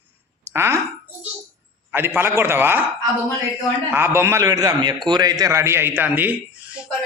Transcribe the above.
ఆ? అది పలకొడతావా? ఆ బొమ్మలు పెట్టుకోండి. ఆ బొమ్మలు పెడదాం. ఇక కూర అయితే రెడీ అవుతుంది. కుక్కర్.